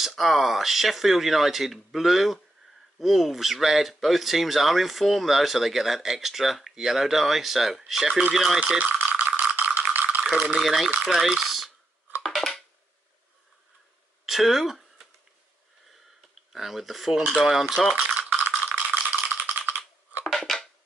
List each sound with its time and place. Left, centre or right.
0.0 s speech: centre
8.7 s rattle: right
10.2 s speech: right
10.6 s speech: centre
12.2 s a sound: centre
14.2 s a sound: centre
16.5 s speech: centre
18.1 s rattle: right
19.1 s typing: right
20.3 s scissors: centre